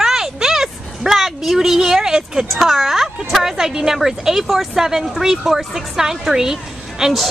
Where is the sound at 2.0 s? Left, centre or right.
Centre.